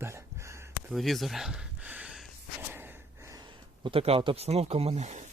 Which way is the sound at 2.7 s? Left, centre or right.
Centre.